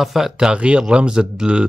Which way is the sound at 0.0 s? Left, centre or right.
Centre.